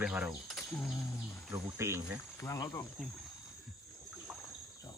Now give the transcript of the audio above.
Boleh baru. Dua buting eh. Kurang lo tu.